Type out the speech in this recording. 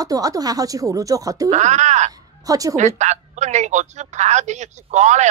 Ob tug has ho tsis hum lug rua qhov twg? Ho tsis hum lug. 25 phav ces yeej tsis kov le.